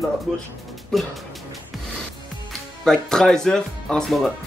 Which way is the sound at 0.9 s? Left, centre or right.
Centre.